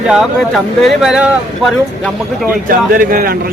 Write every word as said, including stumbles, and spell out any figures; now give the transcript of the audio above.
ചന്തയില് വില പറയും, നമുക്ക് ചോദിക്കാം. ചന്തയിൽ ഇങ്ങനെ രണ്ടര.